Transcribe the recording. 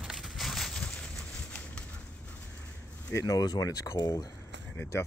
It knows when it's cold, and it definitely